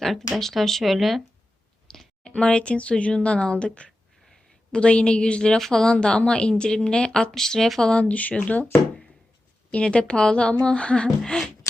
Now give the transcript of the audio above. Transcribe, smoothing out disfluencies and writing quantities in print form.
Arkadaşlar şöyle Maret'in sucuğundan aldık. Bu da yine 100 lira falan da ama indirimle 60 liraya falan düşüyordu. Yine de pahalı ama.